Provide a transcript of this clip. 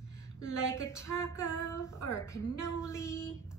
Like a taco or a cannoli.